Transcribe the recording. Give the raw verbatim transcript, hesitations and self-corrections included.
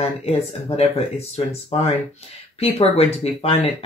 Is and whatever is transpiring, people are going to be finding.